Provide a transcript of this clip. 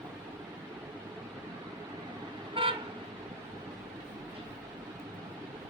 (no speech)